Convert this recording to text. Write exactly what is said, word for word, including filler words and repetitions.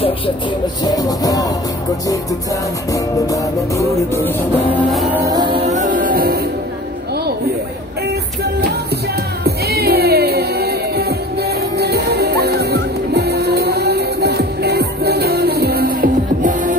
Oh. Yeah. It's a love shot. Hey.